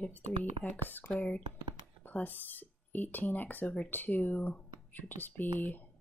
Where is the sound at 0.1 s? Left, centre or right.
Left.